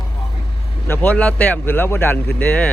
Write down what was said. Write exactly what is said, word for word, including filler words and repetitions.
นพลเราแต้มขึ้นแล้วบ่ดันขึ้นแน่